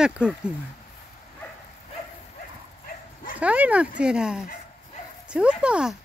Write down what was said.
Da guck mal. Toll macht ihr das. Super.